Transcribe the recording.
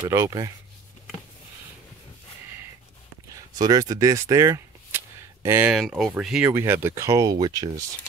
It open. So there's the disc there. And over here we have the code, which is